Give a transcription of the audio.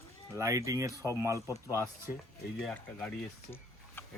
Lighting এর সব মালপত্র আসছে। এই যে একটা গাড়ি এসছে।